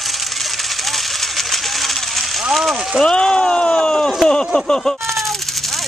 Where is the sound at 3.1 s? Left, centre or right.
Left.